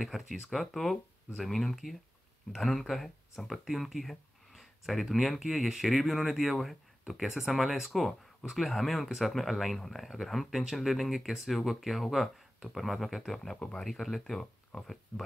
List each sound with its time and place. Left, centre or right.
0.0 s speech: centre
13.6 s speech: centre
13.8 s speech: centre